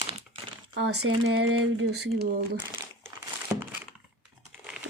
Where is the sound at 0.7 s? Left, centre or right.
Right.